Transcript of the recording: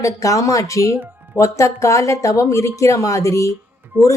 காமாட்சி ஒத்த கால தவம் இருக்கிற மாதிரி ஒரு